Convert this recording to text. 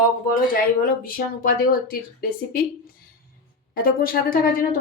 বলো যাই বলো, ভীষণ উপাদেয় একটি রেসিপি। এতক্ষণ সাথে থাকার জন্য।